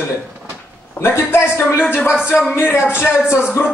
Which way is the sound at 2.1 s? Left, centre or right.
Centre.